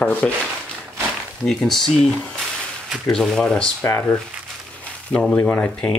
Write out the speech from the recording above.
Carpet. And you can see that there's a lot of spatter. Normally when I paint,